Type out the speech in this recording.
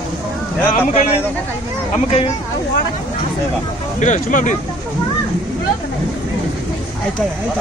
அம்மு கை, அம்மு கை. சும்மா அப்படி.